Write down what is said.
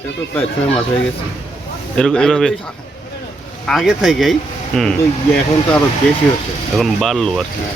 এটা তো প্রায় 6 মাস হয়ে গেছে। এরকম এভাবে। আগে থেকেই, কিন্তু এখন তো আরো বেশি হচ্ছে। এখন বাড়লো আর কি।